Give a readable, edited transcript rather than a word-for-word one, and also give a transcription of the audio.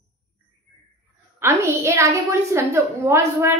আমি এর আগে বলেছিলাম যে ওয়াজ ওয়ার।